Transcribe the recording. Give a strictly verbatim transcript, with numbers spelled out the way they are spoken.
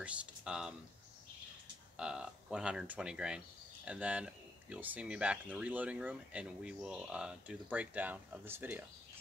First, um, uh, one hundred twenty grain, and then you'll see me back in the reloading room and we will uh, do the breakdown of this video.